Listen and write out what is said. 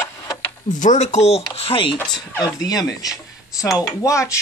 vertical height of the image. So watch.